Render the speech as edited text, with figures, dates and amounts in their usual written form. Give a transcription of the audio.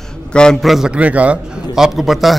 Conference रखने का। आपको पता।